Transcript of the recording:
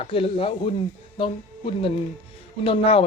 ขึ้นแล้วหุ้นน้องหุ้นมันหุ้นเน่าๆ